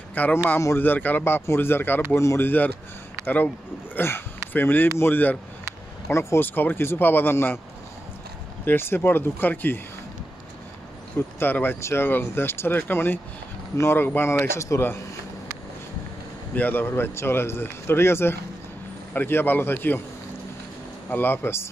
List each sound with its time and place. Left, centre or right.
0.1 s a man's voice: left
8.6 s a man's voice: left
11.3 s a man's voice: left
16.5 s a man's voice: left
21.1 s a man's voice: left